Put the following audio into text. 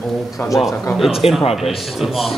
All projects are covered? It's in progress. It's a long.